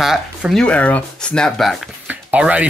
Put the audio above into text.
Hat from New Era Snapback. Alrighty,